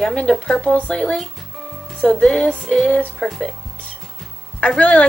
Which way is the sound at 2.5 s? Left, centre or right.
Centre.